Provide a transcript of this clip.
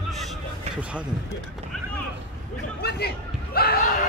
새로 사야 되네.